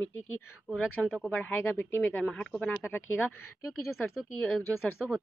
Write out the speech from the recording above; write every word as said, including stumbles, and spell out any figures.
मिट्टी की उर्वरक क्षमता को बढ़ाएगा, मिट्टी में गर्माहट को बनाकर रखेगा, क्योंकि जो सरसों की जो सरसों होती।